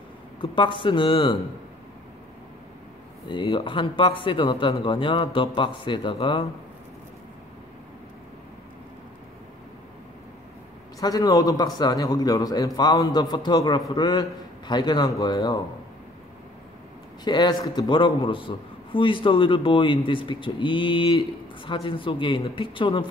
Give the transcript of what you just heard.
그 박스는 이거 한 박스에다 넣었다는 거 아니야? The box에다가 사진을 넣어둔 박스 아니야? 거기를 열어서 and found the photograph를 발견한 거예요. He asked, 뭐라고 물었어? Who is the little boy in this picture? 이 사진 속에 있는 picture는.